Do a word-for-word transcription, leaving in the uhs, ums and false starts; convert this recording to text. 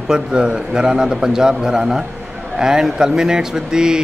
Dhrupad uh, Gharana, the Punjab Gharana, and culminates with the